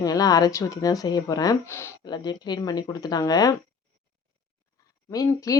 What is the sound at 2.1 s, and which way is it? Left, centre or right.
Speech, left.